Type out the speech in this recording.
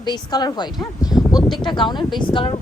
Base colour white, হ্যাঁ, প্রত্যেকটা গাউনের base colour.